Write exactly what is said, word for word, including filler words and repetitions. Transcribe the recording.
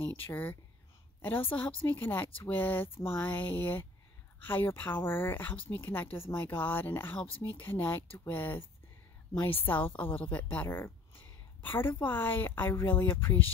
Nature. It also helps me connect with my higher power. It helps me connect with my God, and it helps me connect with myself a little bit better. Part of why I really appreciate